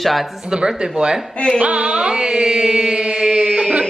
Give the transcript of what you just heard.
Shots. This is the birthday boy. Hey. Hey.